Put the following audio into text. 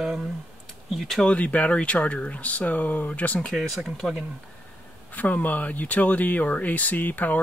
utility battery charger, so just in case I can plug in from utility or AC power.